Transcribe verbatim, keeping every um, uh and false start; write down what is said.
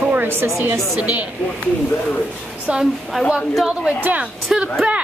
Taurus S E S sedan. So I'm, I walked all the way down to the back.